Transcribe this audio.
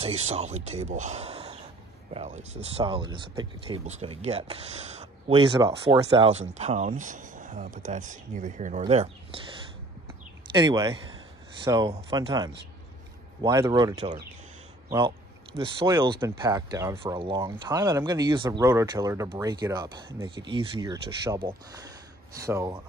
A solid table. Well, it's as solid as a picnic table's going to get. Weighs about 4,000 pounds, but that's neither here nor there. Anyway, so fun times. Why the rototiller? Well, the soil's been packed down for a long time, and I'm going to use the rototiller to break it up and make it easier to shovel. So